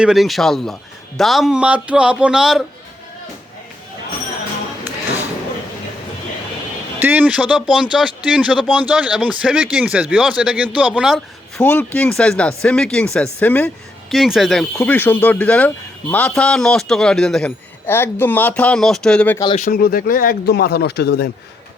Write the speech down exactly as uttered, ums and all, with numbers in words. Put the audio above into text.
নেবেন ইনশাআল্লাহ। দাম মাত্র আপনার তিনশত পঞ্চাশ, তিনশত পঞ্চাশ এবং semi king size. Viewers, এটা কিন্তু আপনার ফুল কিং সাইজ না, semi king size, semi king size. দেখেন খুবই সুন্দর ডিজাইনের, মাথা নষ্ট করা ডিজাইন। দেখেন একদম মাথা নষ্ট হয়ে যাবে কালেকশনগুলো দেখলে, একদম মাথা নষ্ট হয়ে যাবে। দেখেন।